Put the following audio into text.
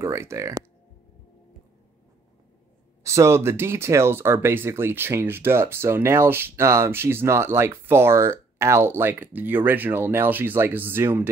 Right there. So the details are basically changed up. So now she's not like far out like the original. Now she's like zoomed